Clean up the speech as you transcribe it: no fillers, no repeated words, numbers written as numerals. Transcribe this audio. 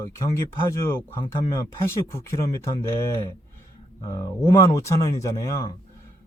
경기 파주 광탄면 89km인데 55,000원이잖아요.